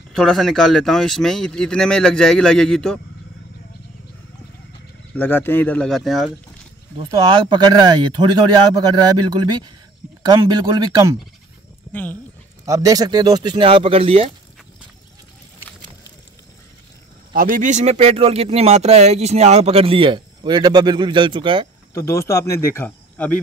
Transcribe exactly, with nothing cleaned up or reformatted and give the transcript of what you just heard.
थोड़ा सा निकाल लेता हूँ, इसमें इतने में लग जाएगी, लगेगी तो लगाते हैं, इधर लगाते हैं आग। दोस्तों आग पकड़ रहा है ये, थोड़ी थोड़ी आग पकड़ रहा है, बिल्कुल भी कम, बिल्कुल भी कम। नहीं। आप देख सकते हैं दोस्तों इसने आग पकड़ ली है। अभी भी इसमें पेट्रोल की इतनी मात्रा है कि इसने आग पकड़ ली है और ये डब्बा बिल्कुल भी जल चुका है। तो दोस्तों आपने देखा अभी।